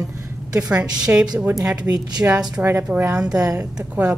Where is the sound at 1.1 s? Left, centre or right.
Right.